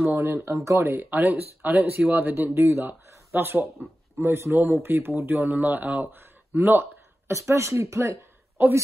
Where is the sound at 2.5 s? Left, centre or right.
Right.